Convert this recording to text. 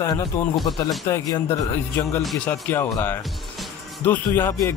है ना, तो उनको पता लगता है कि अंदर इस जंगल के साथ क्या हो रहा है। दोस्तों यहाँ पे एक।